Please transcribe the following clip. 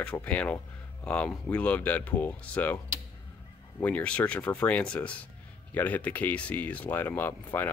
Actual panel. We love Deadpool, so when you're searching for Francis, you got to hit the KCs, light them up, and find out.